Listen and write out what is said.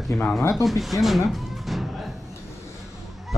Aqui, mas não é tão pequena, né?